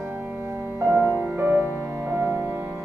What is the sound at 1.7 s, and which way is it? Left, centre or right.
Music, right.